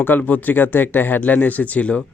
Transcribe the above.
সকাল পত্রিকাতে একটা হেডলাইন এসেছিল।